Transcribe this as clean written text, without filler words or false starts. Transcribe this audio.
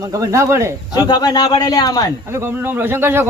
મને ખબર ના પડે. શું ખબર ના પડે લે આમન? અમે ગામનું નામ રોશન કરશો.